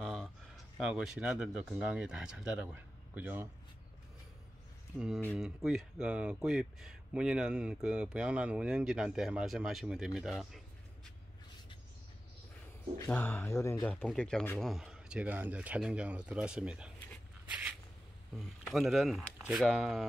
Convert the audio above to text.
하고 신하들도 건강히 다 잘 자라고요. 그죠? 구입 문의는 그 부양란 운영진한테 말씀하시면 됩니다. 아, 요래 이제 본격장으로 제가 이제 촬영장으로 들어왔습니다. 오늘은 제가